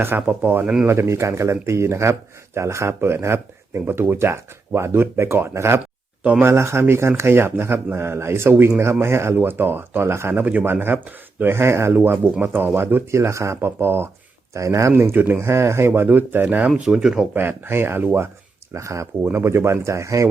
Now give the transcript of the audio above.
ราคาปปนั้นเราจะมีการการันตีนะครับ จากราคาเปิดนะครับ1ประตูจากวาดุดไปก่อนนะครับ ต่อมาราคามีการขยับนะครับไหลสวิงนะครับมาให้อารัวต่อตอนราคาณปัจจุบันนะครับ โดยให้อารัวบุกมาต่อวาดุดที่ราคาปปจ่ายน้ำ 1.15 ให้วาดุดจ่ายน้ำ 0.68 ให้อารัว ราคาพูณปัจจุบันจ่ายให้